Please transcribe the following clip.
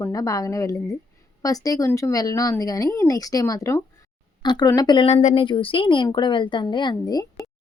బాగానే వెళ్ళింది. First day కొంచెం వెళ్ళను అంది, కానీ నెక్స్ట్ డే మాత్రం అక్కడ ఉన్న పిల్లలందరినీ చూసి నేను కూడా వెళ్తానులే అంది.